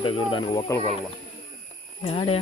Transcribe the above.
చూడు దానికి ఒక్కలు కొలలు. యాడే.